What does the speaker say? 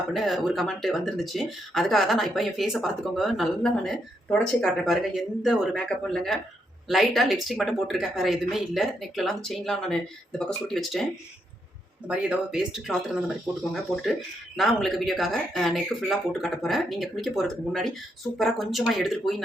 அப்படின்னு ஒரு கமெண்ட் வந்துருந்துச்சு. அதுக்காக தான் நான் இப்போ என் ஃபேஸை பார்த்துக்கோங்க. நல்லா நான் தொடச்சி காட்டுறேன் பாருங்கள். எந்த ஒரு மேக்கப்பும் இல்லைங்க. லைட்டாக லிப்ஸ்டிக் மட்டும் போட்டிருக்கேன், வேறு எதுவுமே இல்லை. நெக்லலாம் அந்த செயின்லாம் நான் இந்த பக்கம் சுருட்டி வச்சுட்டேன். இந்த மாதிரி ஏதோ வேஸ்ட் கிளாத் இருந்தால் அந்த மாதிரி போட்டுக்கோங்க. போட்டுட்டு நான் உங்களுக்கு வீடியோக்காக நெக்கு ஃபுல்லாக போட்டு காட்ட போகிறேன். நீங்கள் குளிக்க போகிறதுக்கு முன்னாடி சூப்பராக கொஞ்சமாக எடுத்துகிட்டு போய்.